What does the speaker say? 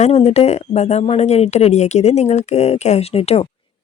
ഞാൻ വന്നിട്ട് ബദാമാണ് ഞാൻ ഇട്ട് റെഡിയാക്കിയത്. നിങ്ങൾക്ക് കാഷ്നട്ടോ.